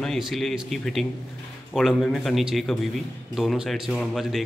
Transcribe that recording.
इसीलिए इसकी फिटिंग ओलंबे में करनी चाहिए कभी भी, दोनों साइड से ओलंबा देख।